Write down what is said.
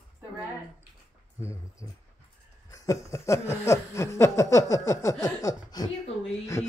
The rat? Yeah, right there. Can you believe?